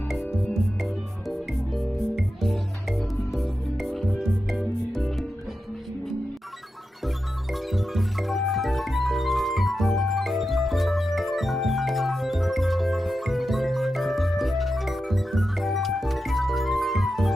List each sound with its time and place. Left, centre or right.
0.1 s music: centre
1.7 s music: centre
7.5 s music: centre